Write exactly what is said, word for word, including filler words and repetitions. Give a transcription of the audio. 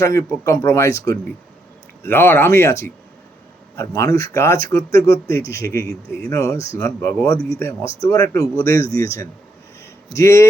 সঙ্গে কম্প্রোমাইজ করবি, লড়, আমি আছি। আর মানুষ কাজ করতে করতে এটি শেখে কিন্তু। এই জন্য শ্রীমদ্ ভগবদ গীতায় মস্ত বড় একটা উপদেশ দিয়েছেন যে।